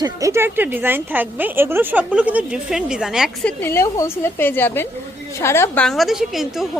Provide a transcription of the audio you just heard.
এটা একটা ডিজাইন থাকবে। এগুলো সবগুলো কিন্তু ডিফারেন্ট ডিজাইন। এক সেট নিলেও হোলসেলে পেয়ে যাবেন। সারা বাংলাদেশে কিন্তু।